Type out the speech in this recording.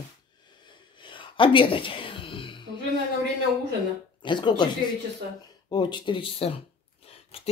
Обедать. Уже, наверное, время ужина. А сколько? 4 часа. О, 4 часа.